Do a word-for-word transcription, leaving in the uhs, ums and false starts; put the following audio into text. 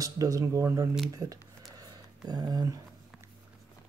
Doesn't go underneath it. And.